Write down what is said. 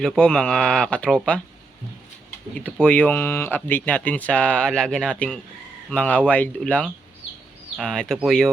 Hello po mga katropa. Ito po yung update natin sa alaga nating mga wild ulang. Ito po yung